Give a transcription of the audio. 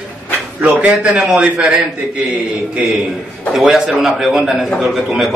Lo que tenemos diferente, que te voy a hacer una pregunta, necesito que tú me